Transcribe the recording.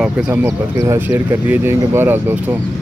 आपके साथ मोहब्बत के साथ शेयर कर दिए जाएंगे। बहरहाल दोस्तों।